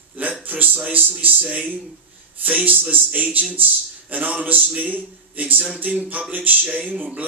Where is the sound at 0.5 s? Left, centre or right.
Right.